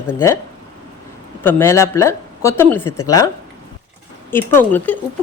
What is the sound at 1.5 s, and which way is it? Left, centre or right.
Speech, centre.